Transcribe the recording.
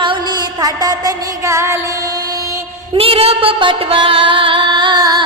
माऊली थाटात निघाली. निरोप पाठवा.